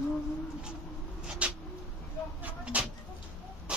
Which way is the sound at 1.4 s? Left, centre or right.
Centre.